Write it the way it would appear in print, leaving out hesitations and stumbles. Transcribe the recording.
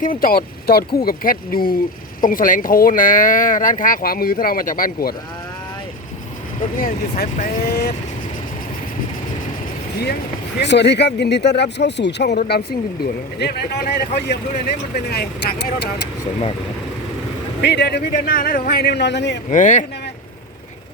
ที่มันจอดคู่กับแคทอยู่ตรงแสลงโทนนะ ร้านค้าขวามือถ้าเรามาจากบ้านกวด ใช่ รถเนี่ยอยู่สายเป็ด เทียงเทียง สวัสดีครับ ยินดีต้อนรับเข้าสู่ช่องรถดำซิ่งดินด่วนครับ เจ๊นอนให้เขาเหยียบดูหน่อยนี่มันเป็นยังไงหนักไหมรถเรา สวยมากเลยครับ พี่เดี๋ยวพี่เดินหน้านะเดี๋ยวให้นี่มันนอนตรงนี้ เฮ้ย ขึ้นได้ไหม